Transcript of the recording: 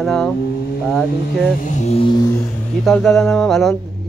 بعد اینکه گیتار زدنم هم الان.